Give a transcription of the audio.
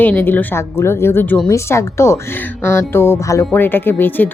এনে দিল শাকগুলো, যেহেতু জমির শাক তো ভালো করে এটাকে বেছে।